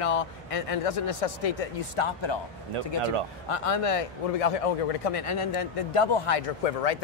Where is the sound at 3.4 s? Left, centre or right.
Left.